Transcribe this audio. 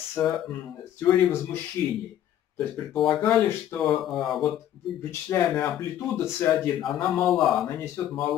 С теорией возмущений. То есть предполагали, что вот вычисляемая амплитуда C1, она мала, она несет мало.